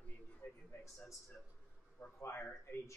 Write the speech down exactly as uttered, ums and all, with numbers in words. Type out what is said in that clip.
I mean, do you think it makes sense to require any